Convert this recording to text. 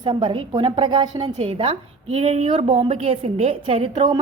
ഡിസംബറിൽ പുനഃപ്രകാശനം ചെയ്ത കീഴരിയൂർ ബോംബ് കേസിന്റെ ചരിത്രവുമായി.